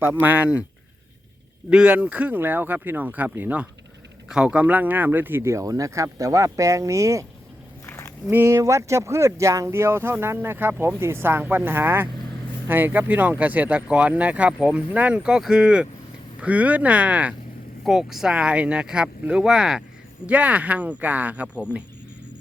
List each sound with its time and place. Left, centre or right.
0.0 s speech: right
1.7 s speech: centre
5.4 s speech: right
8.4 s speech: right; by 17.3 s centre
17.8 s speech: centre
20.2 s speech: centre